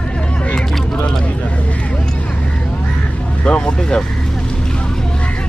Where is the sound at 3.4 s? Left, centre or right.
Left.